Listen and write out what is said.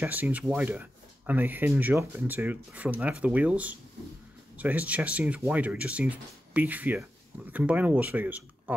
Chest seems wider, and they hinge up into the front there for the wheels. So his chest seems wider, it just seems beefier. The Combiner Wars figures are